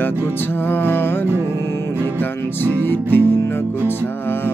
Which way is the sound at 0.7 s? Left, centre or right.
Left.